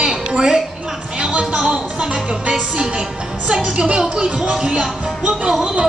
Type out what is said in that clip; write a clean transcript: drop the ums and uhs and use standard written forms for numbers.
喂，你嘛知影阮兜吼，送甲强欲死呢，送甲强欲予鬼拖去啊！阮无好无。